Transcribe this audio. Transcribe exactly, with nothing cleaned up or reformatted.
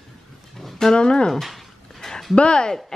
I don't know. But